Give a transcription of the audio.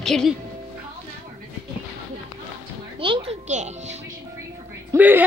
Kidding. Yankee Gash. Me.